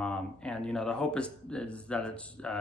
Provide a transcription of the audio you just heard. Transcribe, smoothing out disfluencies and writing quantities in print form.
And you know, the hope is that it's